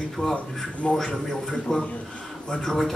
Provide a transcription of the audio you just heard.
Territoire du Sud-Manche, là, mais on fait quoi? On a toujours été.